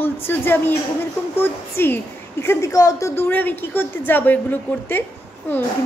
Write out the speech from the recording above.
বলছো যে আমি এরকম এরকম করছি, এখান থেকে অত দূরে আমি কি করতে যাবো এগুলো করতে?